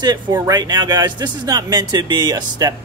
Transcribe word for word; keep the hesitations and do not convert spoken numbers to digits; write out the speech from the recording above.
That's it for right now, guys. This is not meant to be a step.